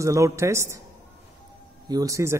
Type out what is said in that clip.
The load test, you will see the